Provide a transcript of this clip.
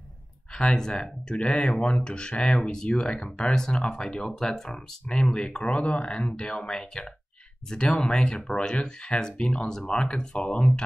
Hi there, today I want to share with you a comparison of IDO platforms, namely Crodo and DAOmaker. The DAOmaker project has been on the market for a long